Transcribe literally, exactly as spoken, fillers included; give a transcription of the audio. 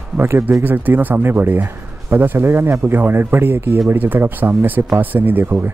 बाकी आप देख ही सकते तीनों सामने पड़ी है, पता चलेगा नहीं आपको कि हॉर्नेट पड़ी है कि ये बड़ी, जब तक आप सामने से पास से नहीं देखोगे।